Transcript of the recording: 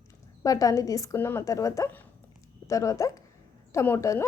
బఠానీ తీసుకున్నాం. ఆ తర్వాత టమోటాను.